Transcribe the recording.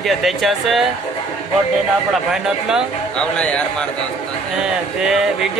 देख्या से बर्थडे ना अपना भाई नतला। आवला यार मार दोस्त। ते वीडियो।